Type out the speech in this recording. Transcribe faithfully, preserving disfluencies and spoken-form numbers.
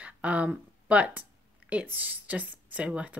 Um, but it's just so worth the